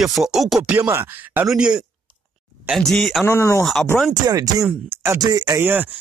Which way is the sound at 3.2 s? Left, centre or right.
Left.